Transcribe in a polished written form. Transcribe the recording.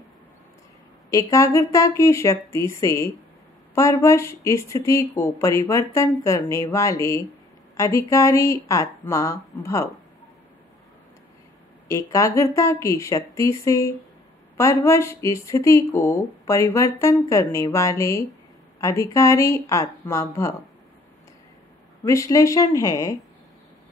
एकाग्रता की शक्ति से परवश स्थिति को परिवर्तन करने वाले अधिकारी आत्मा भव। एकाग्रता की शक्ति से परवश स्थिति को परिवर्तन करने वाले अधिकारी आत्मा भव। विश्लेषण है।